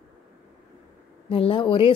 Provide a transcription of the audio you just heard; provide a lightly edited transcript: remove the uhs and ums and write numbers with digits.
நல்லா ஒரே